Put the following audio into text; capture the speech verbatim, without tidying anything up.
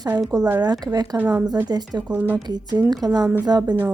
Saygı olarak ve kanalımıza destek olmak için kanalımıza abone.